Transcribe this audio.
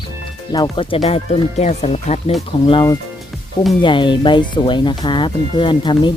เราก็จะได้ต้นแก้วสารพัดนึกของเรา พุ่มใหญ่ใบสวยนะคะเพื่อนๆทำให้